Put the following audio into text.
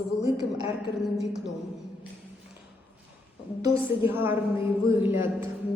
Великим еркерним вікном. Досить гарний вигляд.